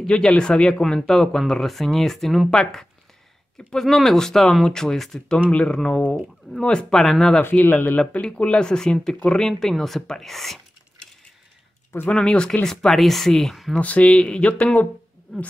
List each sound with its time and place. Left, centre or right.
0.0 s speech: centre
5.5 s speech: centre
7.7 s speech: left
8.0 s speech: centre
12.1 s speech: centre
13.7 s speech: left